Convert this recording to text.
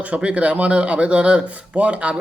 শফিক রহমানের আবেদনের পর।